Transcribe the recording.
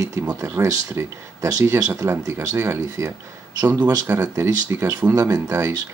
Marítimo terrestre das illas atlánticas de Galicia son dúas características fundamentais.